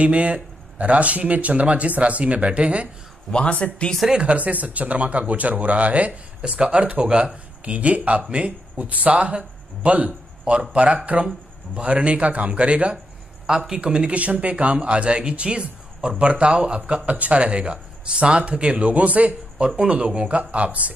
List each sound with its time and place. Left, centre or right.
0.0 s speech: right
3.3 s speech: left
4.1 s speech: right